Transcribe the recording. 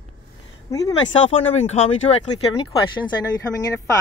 I'm going to give you my cell phone number. You can call me directly if you have any questions. I know you're coming in at 5.